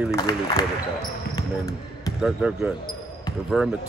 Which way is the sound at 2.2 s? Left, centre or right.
Centre.